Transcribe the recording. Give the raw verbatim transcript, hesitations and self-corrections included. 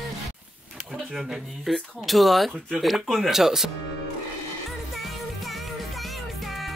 こっちだけ。え、ちょうだい。こっちだけへっこんね。ちゃう。